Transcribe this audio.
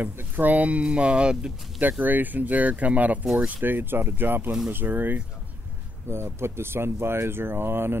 The chrome decorations there come out of 4 states, out of Joplin, Missouri. Put the sun visor on.